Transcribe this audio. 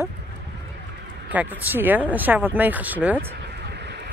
Kijk, dat zie je. En zij wordt meegesleurd.